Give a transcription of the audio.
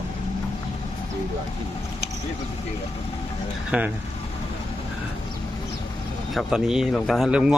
ครับตอนนี้หลวงตาท่านเริ่มง่วง